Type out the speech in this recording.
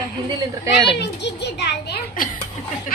ಹಿಂದಿಲಿಂದ ಕೈ.